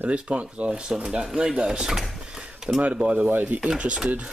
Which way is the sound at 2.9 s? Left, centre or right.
Right.